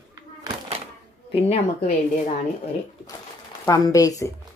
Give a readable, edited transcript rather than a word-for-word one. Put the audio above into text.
പിന്നെ നമുക്ക് വേണ്ടിയതാണ് ഒരു പമ്പേഴ്സ്.